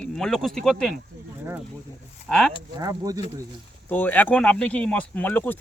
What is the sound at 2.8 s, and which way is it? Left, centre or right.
Speech, centre.